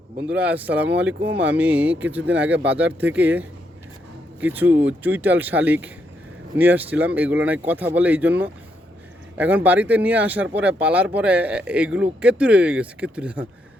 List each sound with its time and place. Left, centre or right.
0.3 s speech: centre
1.0 s speech: right
1.5 s speech: centre